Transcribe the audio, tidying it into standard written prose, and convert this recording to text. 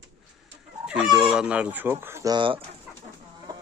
Tüyde olanlar da çok. Daha.